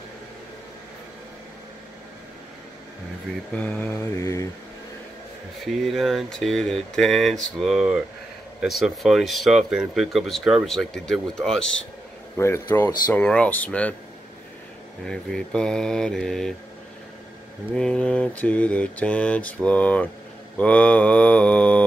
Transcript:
Everybody, your feet onto the dance floor. That's some funny stuff. They didn't pick up his garbage like they did with us. We had to throw it somewhere else, man. Everybody, onto the dance floor. Whoa.